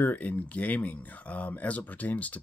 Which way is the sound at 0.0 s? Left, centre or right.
Left.